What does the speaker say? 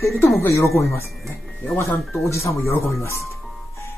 ていると僕が喜びますのでね。おばさんとおじさんも喜びますので。